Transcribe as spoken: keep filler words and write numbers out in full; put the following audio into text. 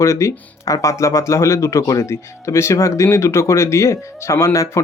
করে দিই, আর পাতলা পাতলা হলে দুটো করে দিই। তো বেশিরভাগ দিনই দুটো করে দিয়ে সামান্য এক ফোঁটা।